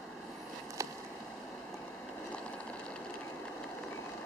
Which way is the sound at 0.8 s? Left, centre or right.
Right.